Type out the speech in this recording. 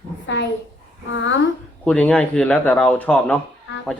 ใส่หอม พูดง่ายๆคือแล้วแต่เราชอบเนาะ ครับ ว่า